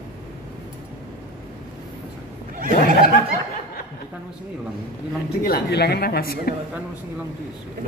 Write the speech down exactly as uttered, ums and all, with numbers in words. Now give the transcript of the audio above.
Ini kan wis ngilang, ngilang. Ngilang. Ngilang, Mas. Kan wis ngilang dhisik.